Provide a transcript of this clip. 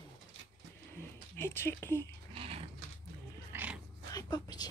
Hey, Tricky. Hi, poppetje.